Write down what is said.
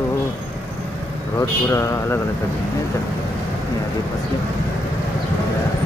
Road पूरा अलग अलग कर दिए हैं। यहाँ भी फंस गया।